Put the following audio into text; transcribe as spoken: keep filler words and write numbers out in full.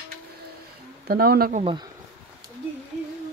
Tanaw na ko ba?